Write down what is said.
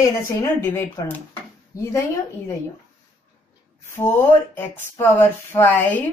என்ன செய்யணும்? டிவைட் பண்ணணும். இதையும் இதையும் 4x power 5.